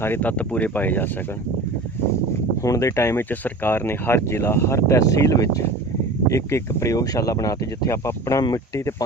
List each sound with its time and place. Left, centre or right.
0.0 s speech: left
2.6 s speech: left
3.2 s speech: left